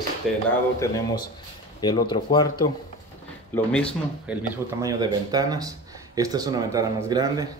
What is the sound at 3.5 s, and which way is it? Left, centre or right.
Speech, centre.